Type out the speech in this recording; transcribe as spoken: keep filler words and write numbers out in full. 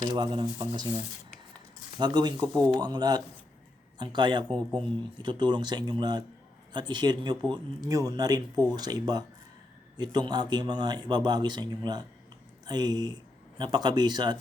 Hiwaga ng Pangasinan. Gagawin ko po ang lahat ang kaya ko pong itutulong sa inyong lahat at i-share nyo po nyo na rin po sa iba itong aking mga ibabahagi sa inyong lahat ay napakabisa at.